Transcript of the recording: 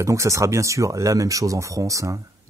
Donc ça sera bien sûr la même chose en France, hein.